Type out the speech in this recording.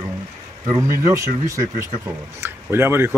Per un miglior servizio ai pescatori. Vogliamo ricordare.